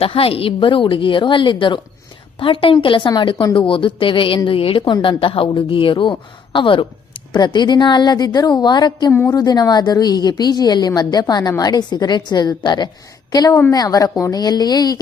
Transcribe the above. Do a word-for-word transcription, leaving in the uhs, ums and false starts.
ಇಬ್ಬರು ಹುಡುಗಿಯರು ಅಲ್ಲಿದ್ದರು. Part time ಕೆಲಸ ಮಾಡಿಕೊಂಡು ಓದುತ್ತೇವೆ ಎಂದು ಹೇಳಿಕೊಂಡಂತಹ ಹುಡುಗಿಯರು ಅವರು. ಪ್ರತಿದಿನ ಅಲ್ಲದಿದ್ದರೂ ವಾರಕ್ಕೆ ಮೂರು ದಿನವಾದರೂ ಹೀಗೆ ಪಿಜಿಯಲ್ಲಿ ಮದ್ಯಪಾನ ಮಾಡಿ ಸಿಗರೆಟ್ ಸೇದುತ್ತಾರೆ. ಕೆಲವೊಮ್ಮೆ ಅವರ ಕೋಣೆಯಲ್ಲಿಯೇ.